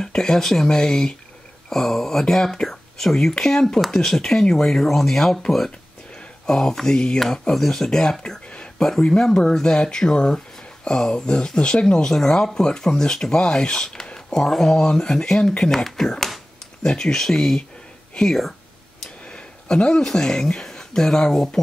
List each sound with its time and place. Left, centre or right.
0.0 s speech: centre
7.5 s speech: centre
15.7 s speech: centre